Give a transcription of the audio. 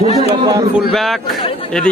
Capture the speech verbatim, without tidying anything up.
Stopper full back এদিকে।